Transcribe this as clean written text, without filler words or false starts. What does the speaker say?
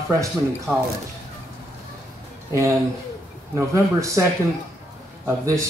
Freshman in college. And November 2nd of this